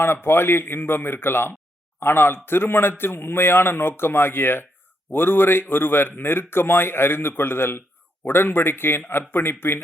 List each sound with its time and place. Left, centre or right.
0.0 s speech: left